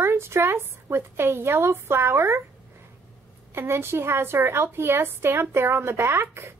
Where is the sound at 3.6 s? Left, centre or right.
Right.